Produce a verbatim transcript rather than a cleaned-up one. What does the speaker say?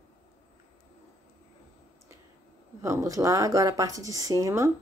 Vamos lá, agora a parte de cima.